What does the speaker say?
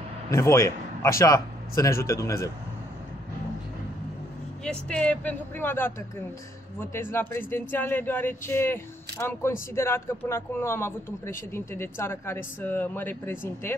Nevoie. Așa să ne ajute Dumnezeu. Este pentru prima dată când votez la prezidențiale, deoarece am considerat că până acum nu am avut un președinte de țară care să mă reprezinte.